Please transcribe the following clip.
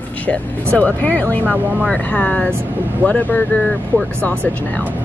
Chip. So apparently my Walmart has Whataburger pork sausage now.